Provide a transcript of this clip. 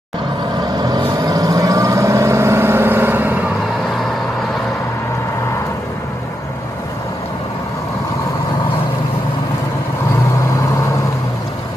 (no speech)